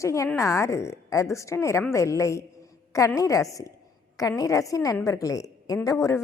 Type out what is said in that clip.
எண் 6, அதிர்ஷ்ட நிறம் வெள்ளை. கன்னிராசி. கன்னிராசி நண்பர்களே, எந்த ஒரு